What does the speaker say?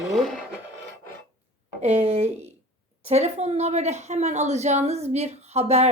Olur. Telefonla böyle hemen alacağınız bir haber.